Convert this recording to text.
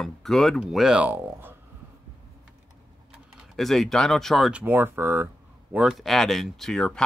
Goodwill. Is a Dino Charge Morpher worth adding to your